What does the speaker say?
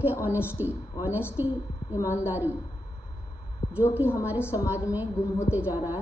Honesty, honesty ईमानदारी, जो कि हमारे समाज में गुम होते जा रहा है।